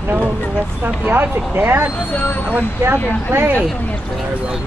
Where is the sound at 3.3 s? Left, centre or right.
Right.